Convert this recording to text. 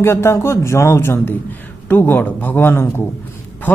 କୃତଜ୍ଞତାଙ୍କୁ ଜଣାଉଛନ୍ତି, ଟୁ ଗଡ୍, ଭଗବାନଙ୍କୁ।